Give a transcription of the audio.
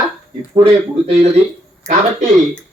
ఇప్పుడే పూర్తయినది. కాబట్టి.